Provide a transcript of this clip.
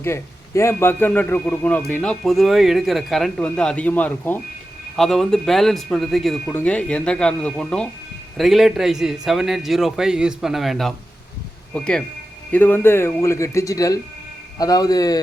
Okay, ஏன் buck converter கொடுக்கணும் அப்படின்னா, பொதுவாக எடுக்கிற கரண்ட் வந்து அதிகமாக இருக்கும். அதை வந்து பேலன்ஸ் பண்ணுறதுக்கு இது கொடுங்க. எந்த காரணத்தை கொண்டும் regulator IC 7805 use பண்ண வேண்டாம். ஓகே, இது வந்து உங்களுக்கு டிஜிட்டல், அதாவது.